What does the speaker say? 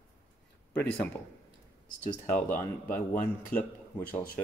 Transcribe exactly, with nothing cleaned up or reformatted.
Pretty simple. It's just held on by one clip, which I'll show.